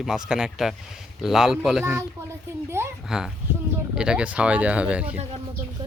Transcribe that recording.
মাঝখানে একটা লাল পলিথিন, লাল পলিথিন দিয়ে হ্যাঁ, সুন্দর করে এটাকে ছাওয়াই দেওয়া হবে আর কি। পতাকার মতন করে।